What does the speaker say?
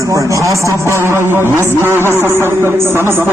Hosted by SKSSF Samastha.